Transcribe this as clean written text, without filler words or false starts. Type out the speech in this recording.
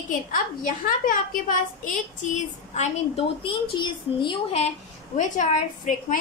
लेकिन अब यहाँ पे आपके पास एक चीज़, I mean दो तीन चीज़ न्यू है, which are frequency.